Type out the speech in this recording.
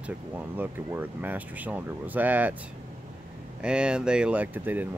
Took one look at where the master cylinder was at, and they elected they didn't